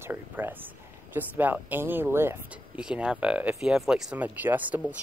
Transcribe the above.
Press. Just about any lift you can have, if you have like some adjustable